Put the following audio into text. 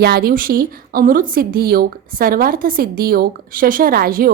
या दिवशी अमृत सिद्धी योग, सर्वार्थ सिद्धी योग, शश राजयोग.